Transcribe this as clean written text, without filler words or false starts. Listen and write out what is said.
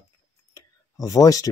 Voice.